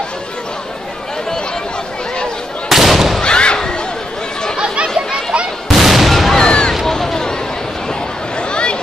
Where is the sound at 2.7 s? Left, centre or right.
Centre.